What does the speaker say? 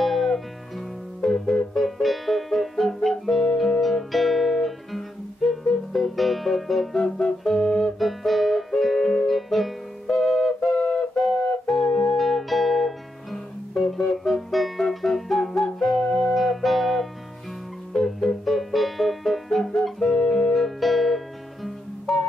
(no speech)